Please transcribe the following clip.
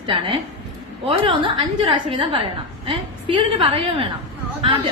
ആണ്. ഓരോന്ന് 5 പ്രാവശ്യം വീതം പറയണം. സ്പീഡിന് പറയുകയും വേണം. ആദ്യം.